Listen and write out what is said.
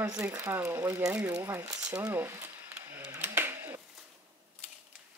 自己看吧，我言语无法形容。